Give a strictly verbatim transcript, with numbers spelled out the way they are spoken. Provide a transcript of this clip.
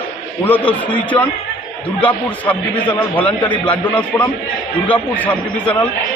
মূলত Switch On, Durgapur Sub Divisional Voluntary Blood Donors Forum, Durgapur Sub Divisional.